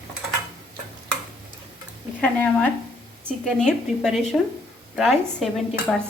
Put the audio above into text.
এখানে আমার চিকেনের প্রিপারেশন প্রায় 70%